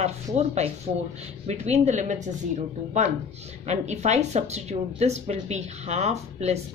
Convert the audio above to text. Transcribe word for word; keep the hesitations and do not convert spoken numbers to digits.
four by four between the limits zero to one. And if I substitute, this will be half plus.